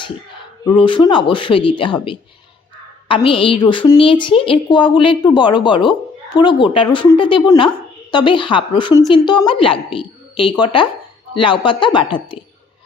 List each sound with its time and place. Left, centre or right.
0.8 s a woman's voice: left